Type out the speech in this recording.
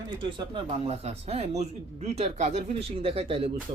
এটা হচ্ছে আপনার বাংলা কাজ। হ্যাঁ, দুইটার কাজের ফিনিশিং দেখাই তাইলে বুঝতে।